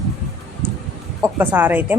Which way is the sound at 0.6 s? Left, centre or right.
Right.